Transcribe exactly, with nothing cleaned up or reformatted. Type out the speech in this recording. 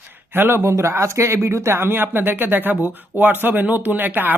Hello বন্ধুরা, আজকে এই ভিডিওতে আমি আপনাদেরকে দেখাবো হোয়াটসঅ্যাপে নতুন একটা।